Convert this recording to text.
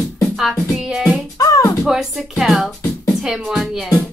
A crié, pour ce qu'elle témoignait.